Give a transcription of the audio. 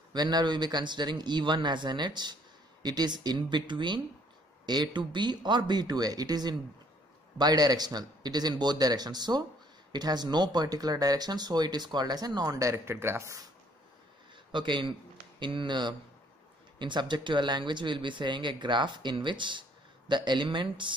When are we be considering E1 as an edge? It is in between A to B or B to A. It is in bidirectional. It is in both directions. So it has no particular direction. So it is called as a non-directed graph. Okay, in subjective language, we will be saying a graph in which the elements